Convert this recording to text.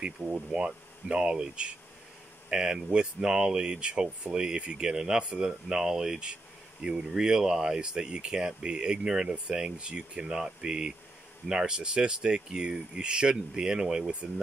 People would want knowledge. And with knowledge, hopefully, if you get enough of the knowledge, you would realize that you can't be ignorant of things. You cannot be narcissistic. You shouldn't be anyway. With